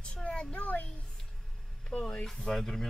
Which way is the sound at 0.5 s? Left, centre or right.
Left.